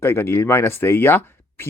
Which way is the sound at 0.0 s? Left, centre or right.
Left.